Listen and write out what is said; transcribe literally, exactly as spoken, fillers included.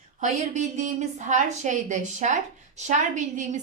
Hayır bildiğimiz her şeyde şer, şer bildiğimiz